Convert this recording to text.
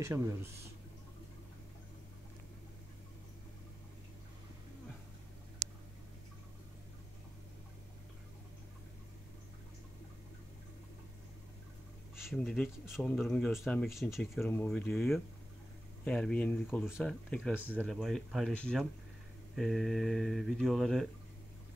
Yaşamıyoruz. Şimdilik son durumu göstermek için çekiyorum bu videoyu. Eğer bir yenilik olursa tekrar sizlerle paylaşacağım. Videoları